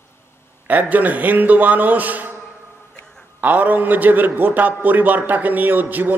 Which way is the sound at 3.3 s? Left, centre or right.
Right.